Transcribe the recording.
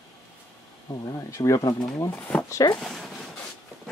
All right, should we open up another one? Sure.